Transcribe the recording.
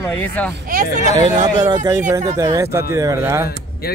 Lo hizo. No, pero qué diferente te ves, Tati, de verdad.